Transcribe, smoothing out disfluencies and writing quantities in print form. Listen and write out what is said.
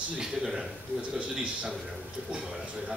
治理这个人，因为这个是历史上的人物就不合了，所以他。